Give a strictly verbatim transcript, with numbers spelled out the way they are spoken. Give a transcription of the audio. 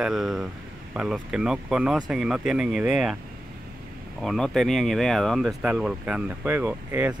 El, para los que no conocen y no tienen idea o no tenían idea de dónde está el volcán de fuego, es